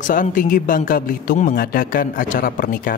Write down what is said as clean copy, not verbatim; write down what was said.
Kejaksaan Tinggi Bangka Belitung mengadakan acara pernikahan.